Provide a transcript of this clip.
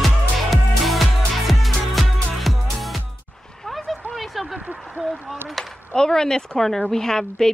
Why is this pony so good for cold water? Over in this corner, we have baby